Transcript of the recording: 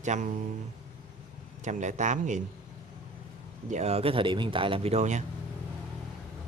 108.000 ở cái thời điểm hiện tại làm video nha.